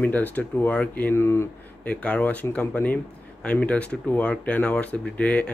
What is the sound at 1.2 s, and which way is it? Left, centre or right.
Speech, left.